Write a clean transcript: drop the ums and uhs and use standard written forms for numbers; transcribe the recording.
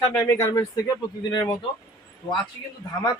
Mamy garments থেকে প্রতিদিনের মতো। তো আজকে কিন্তু ধামাকা।